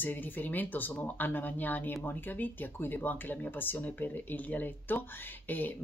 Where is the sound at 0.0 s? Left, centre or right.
Left.